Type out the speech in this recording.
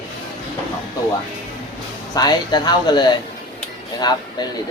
สองตัว ไซส์จะเท่ากันเลย นะครับเป็น